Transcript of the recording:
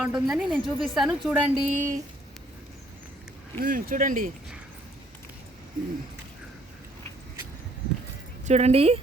ఉంటుందని నేను చూపిస్తాను, చూడండి. చూడండి చూడండి.